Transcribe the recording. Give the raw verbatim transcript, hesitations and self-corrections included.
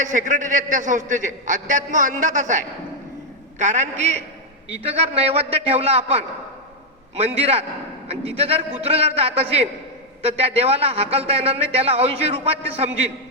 Secretary आहेत त्या संस्थेचे. अध्यात्म अंध कसा आहे? कारण की इथं जर नैवेद्य ठेवला आपण मंदिरात आणि तिथं जर कुत्रं जर जात असेल तर त्या देवाला हाकलता येणार नाही, त्याला अंश रूपात ते समजील.